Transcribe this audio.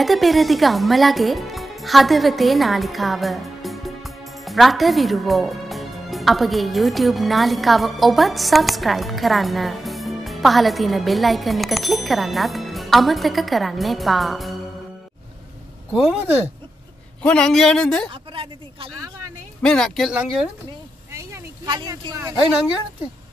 මැද පෙරදිග අම්මලාගේ හදවතේ නාලිකාව රටවිරුවෝ. අපගේ YouTube නාලිකාව ඔබත් සබ්ස්ක්‍රයිබ් කරන්න. පහළ තියෙන බෙල් අයිකන් එක ක්ලික් කරන්නත් අමතක කරන්න එපා. කොහමද? කො නංගි ආනන්ද? අපරාධ ඉතින් කලින් ආවානේ. මේ නංගි ආනන්ද? මේ ඇයි අනේ කලින් කිව්වේ. ඇයි නංගි ආනන්ද?